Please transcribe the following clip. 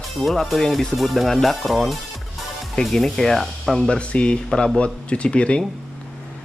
Wool atau yang disebut dengan dakron, kayak gini, kayak pembersih perabot cuci piring.